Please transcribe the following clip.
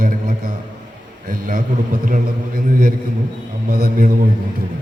കാര്യങ്ങളൊക്കെ എല്ലാ കുടുംബത്തിലുള്ള പോലെയെന്ന് വിചാരിക്കുന്നു. അമ്മ തന്നെയാണ് നോക്കിക്കൊണ്ടിരുന്നത്.